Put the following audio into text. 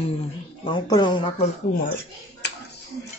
I don't put it on my face too much.